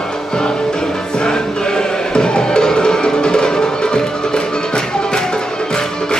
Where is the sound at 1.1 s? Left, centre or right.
Left.